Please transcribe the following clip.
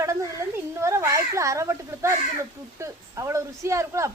கிடந்ததுலேருந்து இன்ன வரை வாய்க்குள்ள அறப்பட்டுக்கிட்டு தான் இருக்கு இந்த புட்டு. அவ்வளோ ருசியாக இருக்கும்.